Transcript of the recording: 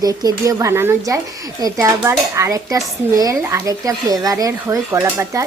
রেখে দিয়ে বানানো যায়। এটা আবার আরেকটা স্মেল, আরেকটা ফ্লেভারের হয় কলা পাতা।